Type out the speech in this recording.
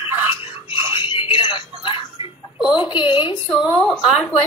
Okay, so our question.